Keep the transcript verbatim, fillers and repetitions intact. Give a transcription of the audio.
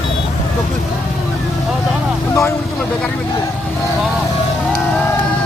নয় উনি বেকারি বেরিয়ে।